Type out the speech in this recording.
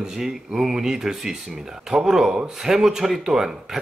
의문이 들 수 있습니다. 더불어 세무처리 또한